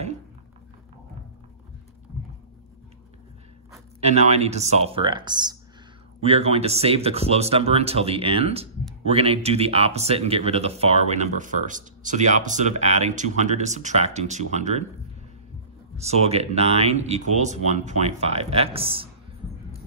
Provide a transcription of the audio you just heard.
And now I need to solve for x. We are going to save the close number until the end. We're going to do the opposite and get rid of the faraway number first. So the opposite of adding 200 is subtracting 200. So we'll get 9 equals 1.5x.